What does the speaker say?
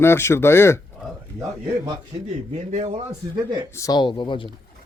Ne yakışır dayı? Ya bak şimdi bende olan sizde de. Sağ ol babacığım.